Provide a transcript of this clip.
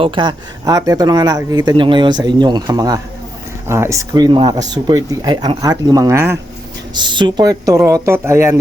At ito na nga nakikita nyo ngayon sa inyong mga screen mga ka-Super T ay ang ating mga Super Torotot. Ayan.